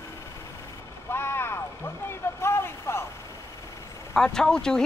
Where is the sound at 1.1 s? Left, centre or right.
Left.